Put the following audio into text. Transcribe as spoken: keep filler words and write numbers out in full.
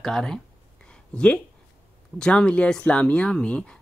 हैं। ये जामिया इस्लामिया में।